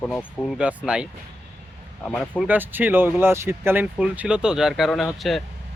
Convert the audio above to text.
কোনো ফুল গাছ নাই। মানে ফুল গাছ ছিল, ওইগুলা শীতকালীন ফুল ছিল তো, যার কারণে হচ্ছে।